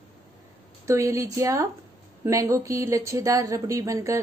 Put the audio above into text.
तो ये लीजिए आप, मैंगो की लच्छेदार रबड़ी बनकर।